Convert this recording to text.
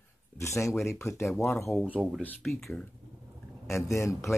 The same way they put that water hose over the speaker and then play.